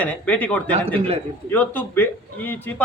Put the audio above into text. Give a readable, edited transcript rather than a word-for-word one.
ಭೇಟಿ ಕೊಡ್ತೇನೆ ಅಂತ ಹೇಳಿದ್ರು. ಇವತ್ತು ಈ ಚೀಫ್.